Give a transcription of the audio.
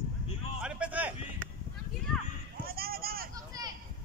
Айде, Петре!